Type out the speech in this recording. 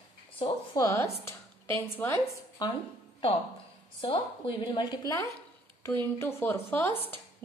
So first tens ones on top. So we will multiply 2 into 4 first.